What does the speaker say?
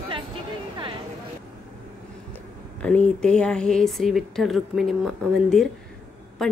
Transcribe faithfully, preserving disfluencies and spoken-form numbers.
आणि इथे आहे श्री विठ्ठल रुक्मिणी मंदिर.